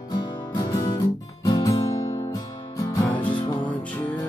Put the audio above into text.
I just want you.